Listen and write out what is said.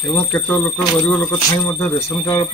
ଏବଂ କେତେ ଲୋକ ଗରିବ ଲୋକ ଥାଇ ମଧ୍ୟ ରେସନ କାର୍ଡ଼।